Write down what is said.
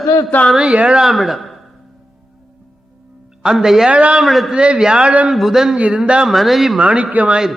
ஸ்தானம் 7ஆம் இடம். அந்த 7ஆம் இடத்திலே வியாழன் புதன் இருந்தா மனைவி மாணிக்கமாயிரு.